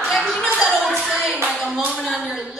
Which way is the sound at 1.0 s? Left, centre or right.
Centre.